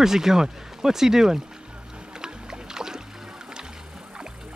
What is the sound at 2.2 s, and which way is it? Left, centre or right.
Music, centre.